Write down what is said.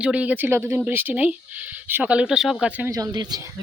জড়িয়ে গেছিল, দুদিন বৃষ্টি নেই, সকালে উঠে সব গাছে আমি জল দিয়েছি।